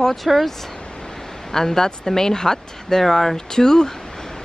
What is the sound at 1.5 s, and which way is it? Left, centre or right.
Speech, centre.